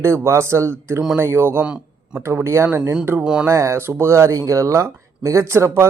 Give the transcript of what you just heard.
வாசல், திருமண யோகம், மற்றபடியான நின்று போன சுபகாரியங்கள் எல்லாம் மிகச்சிறப்பாக.